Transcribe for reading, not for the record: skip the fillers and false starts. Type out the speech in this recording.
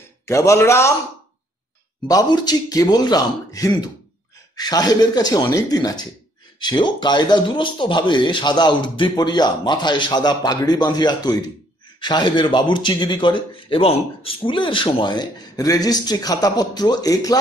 কেবল রাম। বাবুর্চি কেবল রাম হিন্দু, সাহেবের কাছে অনেক দিন আছে। সেও কায়দা দুরস্ত ভাবে সাদা উর্দি পরিয়া মাথায় সাদা পাগড়ি বাঁধিয়া তৈরি। সাহেবের বাবুর্চিগিরি করে এবং স্কুলের সময় রেজিস্ট্রি খাতাপত্র একলা।